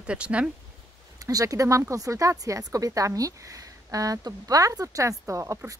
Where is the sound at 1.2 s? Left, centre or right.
Right.